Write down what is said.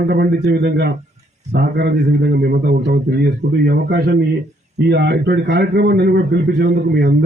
పంట పండించే విధంగా సహకారం చేసే విధంగా మేమంతా ఉంటామని తెలియజేసుకుంటూ ఈ అవకాశాన్ని ఇటువంటి కార్యక్రమాన్ని నన్ను కూడా పిలిపించినందుకు మీ అందరికీ.